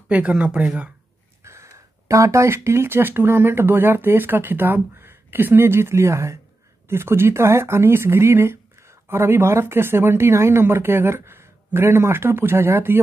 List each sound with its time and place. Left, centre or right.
0.1 s speech: centre
1.4 s speech: right